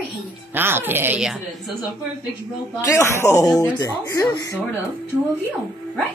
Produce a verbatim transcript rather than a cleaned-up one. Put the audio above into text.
Ah, okay, yeah. Coincidence. So, so perfect robot. Dude. There's also sort of two of you, right?